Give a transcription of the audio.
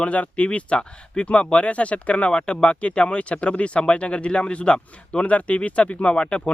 2023चा पीक विमा बऱ्याचशा शेतकऱ्यांना वाटप बाकी आहे. त्यामुळे छत्रपती संभाजीनगर जिल्ह्यामध्ये सुद्धा 2023चा पीक विमा वाटप.